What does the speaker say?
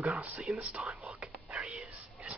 We're gonna see him this time. Look, there he is. He doesn't